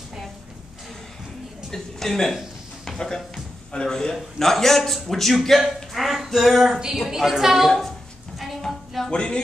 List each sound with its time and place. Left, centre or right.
1.7 s a woman's voice: centre
8.4 s music: centre
9.1 s speech: left